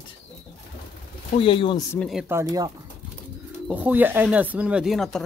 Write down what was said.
خويا يونس من إيطاليا، وخويا انس من مدينة.